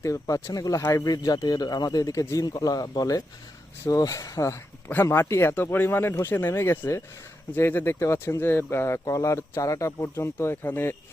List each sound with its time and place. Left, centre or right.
0.0 s speech: left